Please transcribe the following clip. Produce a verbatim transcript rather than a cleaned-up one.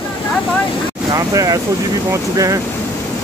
यहाँ पे S O जी भी पहुँच चुके हैं।